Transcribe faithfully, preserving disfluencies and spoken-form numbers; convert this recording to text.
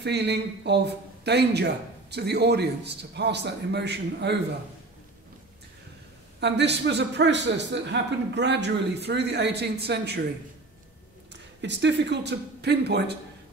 Feeling of danger to the audience, to pass that emotion over. And this was a process that happened gradually through the eighteenth century. It's difficult to pinpoint.